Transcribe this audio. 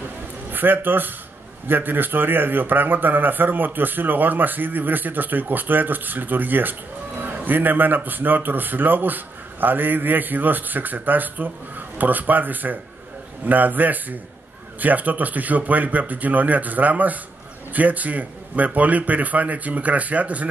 Φέτος, για την ιστορία δύο πράγματα, να αναφέρουμε ότι ο σύλλογός μας ήδη βρίσκεται στο 20ο έτος της λειτουργίας του. Είναι με ένα από τους νεότερους συλλόγους, αλλά ήδη έχει δώσει τις εξετάσεις του, προσπάθησε να δέσει και αυτό το στοιχείο που έλειπε από την κοινωνία της Δράμας και έτσι με πολλή περηφάνεια και οι Μικρασιάτες είναι.